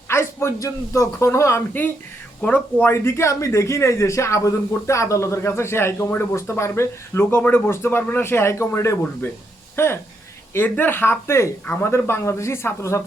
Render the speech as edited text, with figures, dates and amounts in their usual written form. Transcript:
আজ পর্যন্ত আমি কোনো কয়েদিকে আমি দেখি নাই যে সে আবেদন করতে আদালতের কাছে সে হাইকমোডে বসতে পারবে, লোকমোডে বসতে পারবে না, সে হাইকমোডে বসবে। হ্যাঁ, এদের হাতে আমাদের বাংলাদেশি ছাত্রছাত্রী।